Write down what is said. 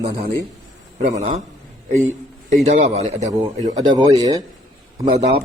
တန်ထန်လေးဟုတ်တယ်မလား။အိမ်ဓာတ်ကပါလေအတဘောအဲ့တော့အတဘောရဲ့အမှတ်သား။